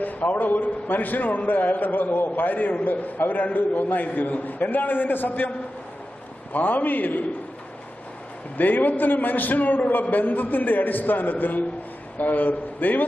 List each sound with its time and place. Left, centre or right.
0.0 s a man's voice: left
6.5 s a man's voice: left
8.5 s a man's voice: left